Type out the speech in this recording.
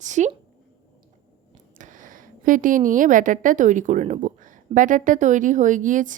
ফেটিয়ে নিয়ে ব্যাটারটা তৈরি করে নেব। ব্যাটারটা তৈরি হয়ে গিয়েছে।